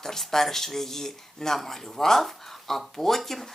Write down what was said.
Спершу її намалював, а потім